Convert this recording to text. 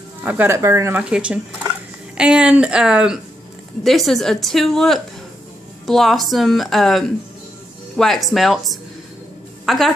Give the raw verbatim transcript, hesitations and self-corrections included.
I've got it burning in my kitchen. And um, this is a tulip blossom um, wax melts. I got